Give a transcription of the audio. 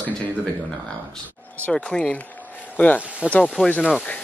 Continue the video now, Alex. I started cleaning. Look at that. That's all poison oak.